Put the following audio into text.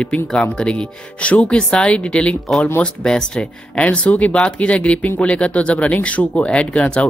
Gripping काम करेगी। शू की सारी detailing almost best है। एंड शू की बात की जाए ग्रिपिंग को लेकर, तो जब रनिंग शू को ऐड करना चाहो।